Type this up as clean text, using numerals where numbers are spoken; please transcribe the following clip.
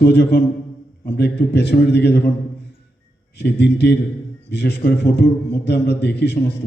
তো যখন আমরা একটু পেছনের দিকে যখন সেই দিনটির বিশেষ করে ফটোর মধ্যে আমরা দেখি সমস্ত।